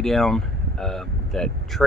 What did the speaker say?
Down that trail.